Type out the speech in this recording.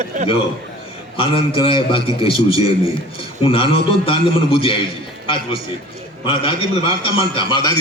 જો આનંદ કરાય, બાકી કશું છે નહીં. હું નાનો હતો ને તારને મને બુદ્ધિ આવી ગઈ. 5 વર્ષથી મારા દાદી મને વાર્તા માનતા. મારા દાદી.